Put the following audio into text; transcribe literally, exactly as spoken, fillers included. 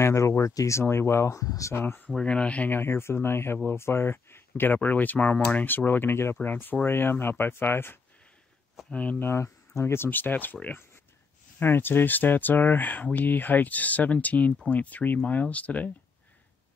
And it'll work decently well. So we're gonna hang out here for the night, have a little fire, and get up early tomorrow morning. So we're looking to get up around four A M, out by five. And uh, let me get some stats for you. All right, today's stats are we hiked seventeen point three miles today.